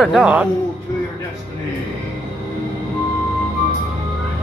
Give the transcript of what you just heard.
A dog. Go to your destiny.